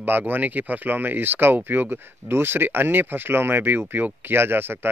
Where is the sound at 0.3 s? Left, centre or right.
Right.